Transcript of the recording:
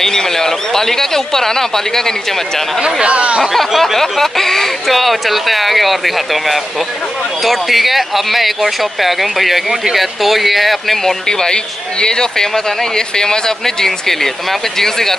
नहीं मिलने वाला। पालिका के ऊपर आना, पालिका के नीचे मत जाना, है ना भैया। तो चलते हैं आगे और दिखाता हूँ मैं आपको। तो ठीक है, अब मैं एक और शॉप पे आ गया हूँ भैया की, ठीक है। तो ये है अपने मोंटी भाई, ये जो फेमस है ना, ये फेमस है अपने जीन्स के लिए। तो मैं आपको जीन्स दिखाता